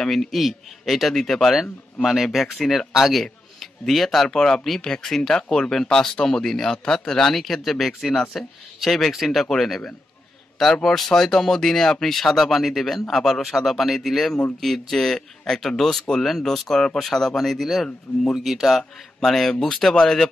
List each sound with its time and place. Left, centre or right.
0.0 s a man's voice: centre
4.3 s speech: centre
7.3 s a man's voice: centre
18.8 s a man's voice: centre